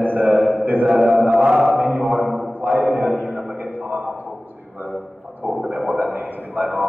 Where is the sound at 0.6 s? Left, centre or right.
Right.